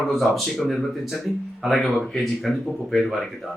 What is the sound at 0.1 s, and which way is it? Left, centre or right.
Speech, centre.